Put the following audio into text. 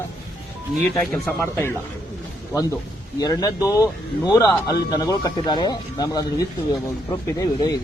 ನೀಟಾಗಿ ಕೆಲಸ ಮಾಡ್ತಾ ಇಲ್ಲ ಒಂದು. ಎರಡನೇದ್ದು, 100 ಅಲ್ಲಿ ದನಗಳು ಕಟ್ಟಿದ್ದಾರೆ. ನಮ್ಗೆ ಅದ್ರ ವಿತ್ ಪ್ರೂಫ್ ಇದೆ, ವಿಡಿಯೋ ಇದೆ.